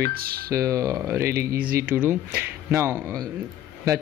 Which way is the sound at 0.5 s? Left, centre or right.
Right.